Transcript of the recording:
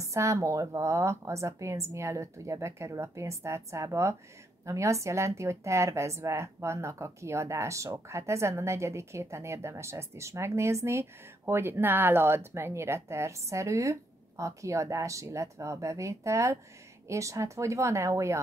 Számolva az a pénz, mielőtt ugye bekerül a pénztárcába, ami azt jelenti, hogy tervezve vannak a kiadások. Hát ezen a negyedik héten érdemes ezt is megnézni, hogy nálad mennyire tervszerű a kiadás, illetve a bevétel, és hát hogy van-e olyan,